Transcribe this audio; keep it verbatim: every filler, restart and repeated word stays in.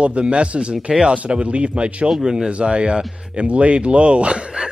Of the messes and chaos that I would leave my children as I uh, am laid low.